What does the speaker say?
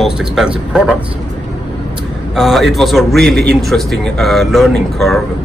Most expensive products. It was a really interesting learning curve.